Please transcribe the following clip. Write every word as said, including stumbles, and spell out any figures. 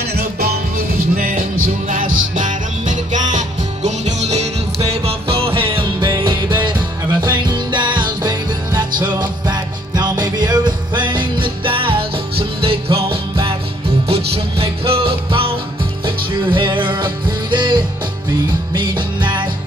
Up on losing them. So last night I met a guy, gonna do a little favor for him, baby. Everything dies, baby, that's a fact. Now maybe everything that dies someday come back. Well, put your makeup on, fix your hair up pretty, meet me tonight.